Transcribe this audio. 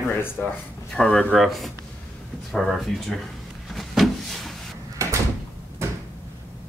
Rid of stuff. It's part of our growth. It's part of our future.